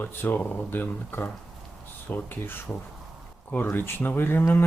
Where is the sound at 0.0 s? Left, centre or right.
Left.